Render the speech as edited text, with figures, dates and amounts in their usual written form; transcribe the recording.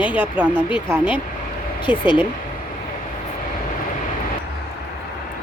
Yaprağından bir tane keselim.